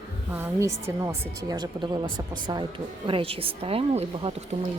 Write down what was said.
В місті носить, я вже подивилася по сайту, речі з Temu, і багато хто моїх.